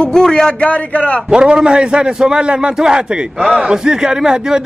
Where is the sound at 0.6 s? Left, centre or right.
Left.